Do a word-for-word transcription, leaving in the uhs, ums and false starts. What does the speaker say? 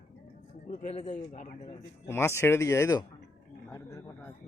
পুকুরে ফেলে দেয় ওই ঘাটের ধারে। ও মাছ ছেড়ে দিয়ে যায় তো। ঘাটের ধারে কটা আছে।